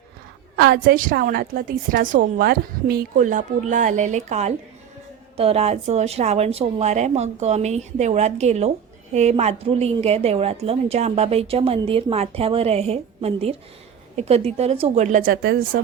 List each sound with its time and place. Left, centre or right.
0.5 s a woman's voice: right